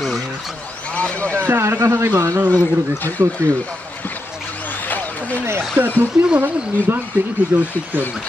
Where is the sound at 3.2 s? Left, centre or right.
Right.